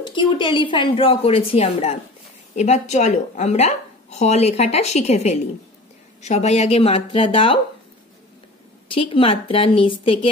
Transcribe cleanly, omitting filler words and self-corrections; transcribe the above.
Cute elephant draw করেছি আমরা। এবার চলো আমরা হ লেখাটা শিখে ফেলি। সবাই আগে মাত্রা দাও, ঠিক মাত্রার নিচ থেকে।